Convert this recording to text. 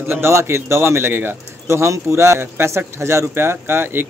मतलब दवा में लगेगा। तो हम पूरा 65,000 रुपया का एक।